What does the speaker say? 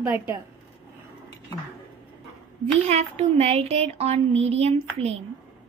Butter. We have to melt it on medium flame.